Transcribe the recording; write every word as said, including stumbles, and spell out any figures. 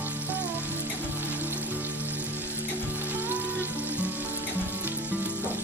(no speech)